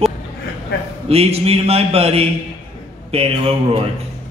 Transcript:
Leads me to my buddy, Beto O'Rourke.